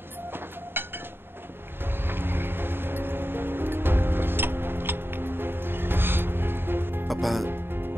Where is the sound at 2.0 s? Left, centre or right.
Right.